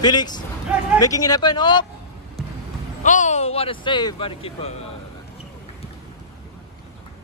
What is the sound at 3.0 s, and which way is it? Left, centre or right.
Speech, left.